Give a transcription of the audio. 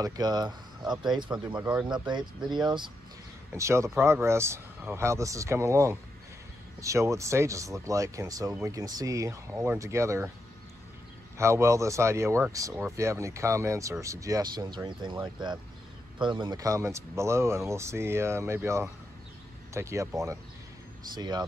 Updates, but I do my garden updates videos and show the progress of how this is coming along and show what the sages look like, and so we can see, all learn together how well this idea works. Or if you have any comments or suggestions or anything like that, put them in the comments below and we'll see. Maybe I'll take you up on it. See how